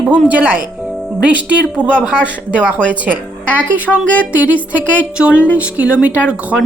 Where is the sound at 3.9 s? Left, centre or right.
Centre.